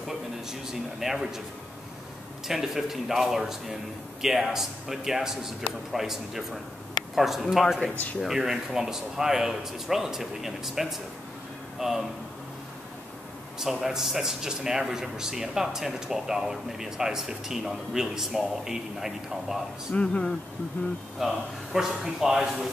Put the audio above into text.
Equipment is using an average of $10 to $15 in gas, but gas is a different price in different parts of the country. Markets, sure. Here in Columbus, Ohio, it's relatively inexpensive. So that's just an average that we're seeing, about $10 to $12, maybe as high as $15 on the really small 80, 90 pound bodies. Of course, it complies with